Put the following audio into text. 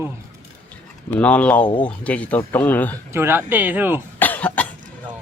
Nó lâu, chơi chỉ tao trống nữa. Chỗ đã để thôi.